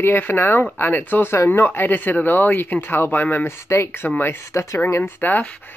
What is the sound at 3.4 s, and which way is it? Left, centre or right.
Speech, left.